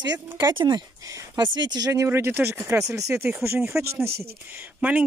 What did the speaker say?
Свет, Катины. А Свете же они вроде тоже как раз. Или Света их уже не хочет носить? Маленькие.